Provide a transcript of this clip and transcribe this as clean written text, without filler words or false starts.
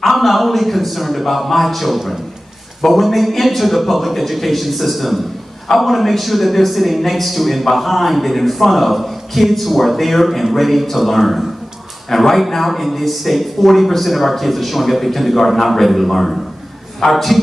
I'm not only concerned about my children, but when they enter the public education system, I want to make sure that they're sitting next to and behind and in front of kids who are there and ready to learn. And right now in this state, 40% of our kids are showing up in kindergarten not ready to learn. Our teachers